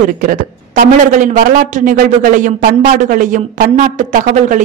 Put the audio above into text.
இருக்கிறது. தமிழர்களின் வரலாற்று நிகழ்வுகளையும் பண்பாடுகளையும் பன்னாட்டு தகவல்களையும்.